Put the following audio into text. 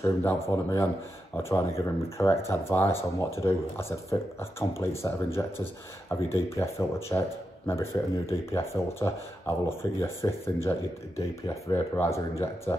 Screaming down phone at me, and I was trying to give him correct advice on what to do. I said, fit a complete set of injectors, have your DPF filter checked, maybe fit a new DPF filter, have a look at your fifth injector, your DPF vaporiser injector.